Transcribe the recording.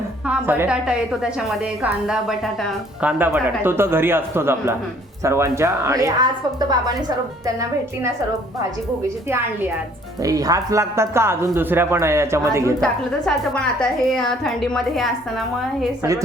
हा, बटाटा येतो त्याच्यामध्ये, कांदा, बटाटा. कांदा बटाटा तो तर घरी असतोच आपला सर्वांच्या. आणि आणि आज फक्त बाबाने सर्व त्यांना भेटली ना सर्व भाजी भोगीची, ती आणली आज. ह्याच लागतात का अजून दुसऱ्या पण याच्यामध्ये घेतात? अजून टाकलं तर चालतं, पण आता हे थंडीमध्ये हे असताना मग हे सर्व.